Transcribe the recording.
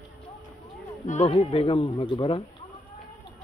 Bahu Begum Maqbara.